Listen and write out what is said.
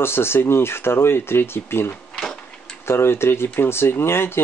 Просто соединить второй и третий пин. Второй и третий пин соединяете.